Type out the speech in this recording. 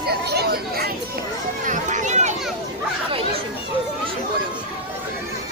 Давай ищем, ищем Борю.